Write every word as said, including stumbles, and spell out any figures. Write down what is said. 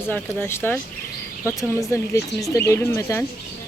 Arkadaşlar. Vatanımızda, milletimizde bölünmeden.